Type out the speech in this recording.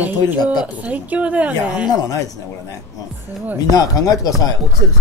トイレだったってこと。最強だよね。いや、あんなのはないですね、これね。うん。すごい。みんな考えてください。落ちてる。